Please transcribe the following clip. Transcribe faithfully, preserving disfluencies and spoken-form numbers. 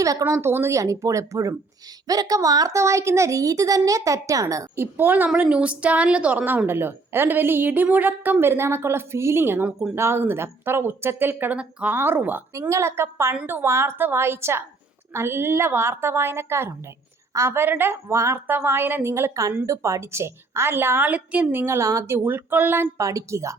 വെക്കണമെന്ന് തോന്നുകയാണ് ഇപ്പോൾ എപ്പോഴും. ഇവരൊക്കെ വാർത്ത വായിക്കുന്ന രീതി തന്നെ തെറ്റാണ്. ഇപ്പോൾ നമ്മൾ ന്യൂസ് ചാനൽ തുറന്നാൽ ഉണ്ടല്ലോ, ഏതാണ്ട് വലിയ ഇടിമുഴക്കം വരുന്ന കണക്കുള്ള ഫീലിംഗാണ് നമുക്കുണ്ടാകുന്നത്. അത്ര ഉച്ചത്തിൽ കിടന്ന് കാറുക. നിങ്ങളൊക്കെ പണ്ട് വാർത്ത വായിച്ച നല്ല വാർത്ത വായനക്കാരുണ്ട്. അവരുടെ വാർത്ത വായന നിങ്ങൾ കണ്ടു പഠിച്ച് ആ ലാളിത്യം നിങ്ങൾ ആദ്യം ഉൾക്കൊള്ളാൻ പഠിക്കുക.